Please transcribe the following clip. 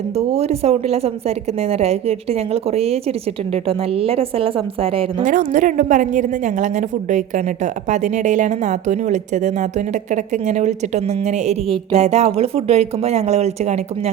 എന്തോ ഒരു സൗണ്ടിലാണ് സംസാരിക്കുന്നതെന്ന് അറിയാം. അത് കേട്ടിട്ട് ഞങ്ങൾ കുറേ ചിരിച്ചിട്ടുണ്ട് കേട്ടോ. നല്ല രസമുള്ള സംസാരമായിരുന്നു. അങ്ങനെ ഒന്നും രണ്ടും പറഞ്ഞിരുന്ന് ഞങ്ങളങ്ങനെ ഫുഡ് കഴിക്കാണ് കേട്ടോ. അപ്പോൾ അതിനിടയിലാണ് നാത്തൂന് വിളിച്ചത്. നാത്തൂന് ഇടയ്ക്കിടയ്ക്ക് ഇങ്ങനെ വിളിച്ചിട്ടൊന്നിങ്ങനെ എരികേറ്റും. അതായത് അവൾ ഫുഡ് കഴിക്കുമ്പോൾ ഞങ്ങളെ വിളിച്ച് കാണിക്കും.